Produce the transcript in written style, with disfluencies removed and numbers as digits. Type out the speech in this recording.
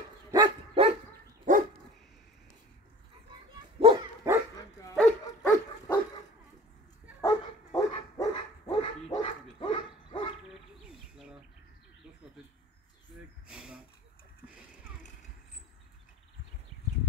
Doskoczyć. Pyk, dobra.